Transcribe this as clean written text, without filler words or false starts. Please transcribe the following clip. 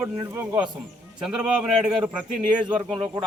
నింపడం కోసం చంద్రబాబు నాయుడు గారు ప్రతి నియోజకవర్గంలో కూడా.